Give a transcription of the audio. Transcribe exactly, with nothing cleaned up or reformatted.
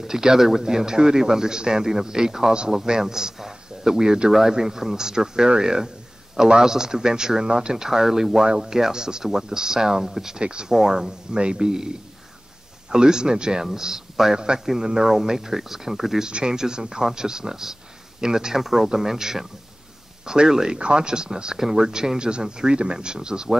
Together with the intuitive understanding of acausal events that we are deriving from the Stropharia, allows us to venture a not entirely wild guess as to what this sound which takes form may be. Hallucinogens, by affecting the neural matrix, can produce changes in consciousness in the temporal dimension. Clearly, consciousness can work changes in three dimensions as well.